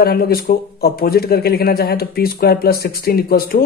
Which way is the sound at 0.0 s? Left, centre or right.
Left.